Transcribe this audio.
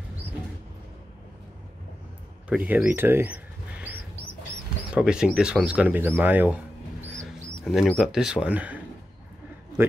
Pretty heavy too. Probably think this one's going to be the male. And then you've got this one, which